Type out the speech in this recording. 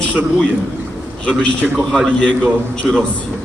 Potrzebuje, żebyście kochali Jego czy Rosję.